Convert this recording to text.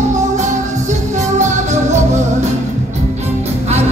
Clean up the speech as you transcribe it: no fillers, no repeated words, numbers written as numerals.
Woman.